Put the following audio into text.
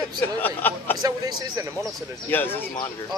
Absolutely. Is that what this is then, a monitor lizard? Yeah, this is a monitor.